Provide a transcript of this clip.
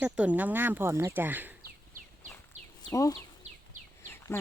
แต่ต้นงามๆพร้อมนะจ้ะ โอ้